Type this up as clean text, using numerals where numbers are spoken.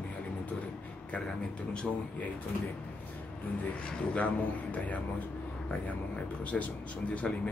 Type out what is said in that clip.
Alimentos cargamento en un son y ahí es donde drogamos y tallamos el proceso. Son 10 alimentos.